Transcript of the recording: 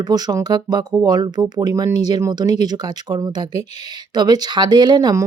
সংখ্যক বা খুব অল্প পরিমাণ নিজের মতনই কিছু কাজকর্ম থাকে। তবে ছাদে এলে না।